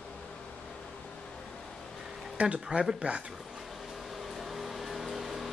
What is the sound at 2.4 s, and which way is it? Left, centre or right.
Speech, right.